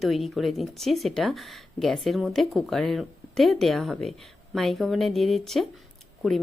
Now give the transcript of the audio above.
তৈরি করে দিচ্ছি, সেটা গ্যাসের মধ্যে কুকারেতে দেওয়া হবে। মাইক্রোওভেনে দিয়ে দিচ্ছে 20।